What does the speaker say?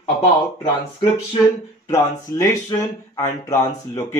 About transcription, translation and translocation.